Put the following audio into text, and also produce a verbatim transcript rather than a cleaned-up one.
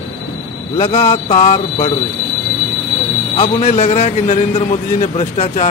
लगातार बढ़ रही है। अब उन्हें लग रहा है कि नरेंद्र मोदी जी ने भ्रष्टाचार।